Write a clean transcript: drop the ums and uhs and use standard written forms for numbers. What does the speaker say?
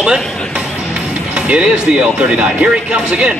It is the L39. Here he comes again.